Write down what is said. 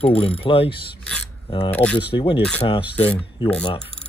Ball in place. Obviously, when you're casting, you want that